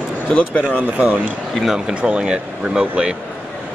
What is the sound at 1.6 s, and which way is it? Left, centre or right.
Speech, centre.